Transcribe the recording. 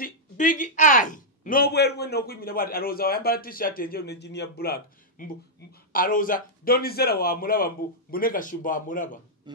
Big Eye n'obweru bwe n'okuyimira bwati, alowooza wayambala T-shirt enjeru ne jean ya black, alowooza Donizera wamulaba, mbu ne Gashumba amulaba.